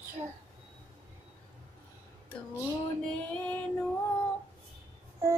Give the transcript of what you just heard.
तो नैनो।